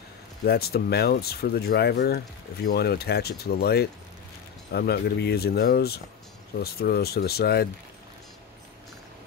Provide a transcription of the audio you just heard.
That's the mounts for the driver if you want to attach it to the light. I'm not going to be using those, so let's throw those to the side.